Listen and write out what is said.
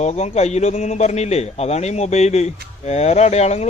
ലോകം കയ്യിലൊതുങ്ങുന്നു പറഞ്ഞില്ലേ, അതാണ് ഈ മൊബൈല്. വേറെ അടയാളങ്ങൾ.